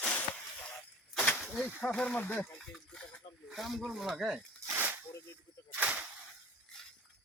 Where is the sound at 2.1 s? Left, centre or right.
Left.